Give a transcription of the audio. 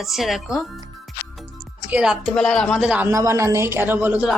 আছে দেখো। আজকে রাত্রেবেলা আমাদের রান্না বান্না নেই, কেন বলো তো?